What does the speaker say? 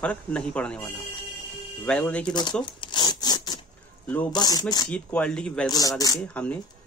फर्क नहीं पड़ने वाला। वेलक्रो देखिए दोस्तों, लोग बाग इसमें चीप क्वालिटी की वेलक्रो लगा देते हैं, हमने।